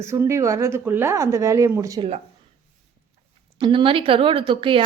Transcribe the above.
சுண்டி வர்றதுக்குள்ளே அந்த வேலையை முடிச்சிடலாம். இந்த மாதிரி கருவாடு தொக்கு.